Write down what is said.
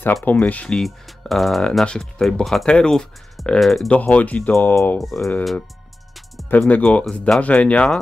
Po myśli naszych tutaj bohaterów dochodzi do pewnego zdarzenia.